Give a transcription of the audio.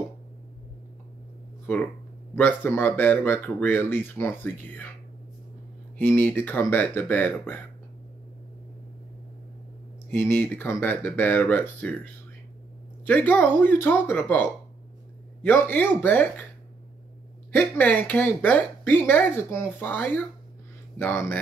For the rest of my battle rap career, at least once a year. He need to come back to battle rap. He need to come back to battle rap seriously. J God, who you talking about? Young Ill back. Hitman came back. B Magic on fire. Nah, man.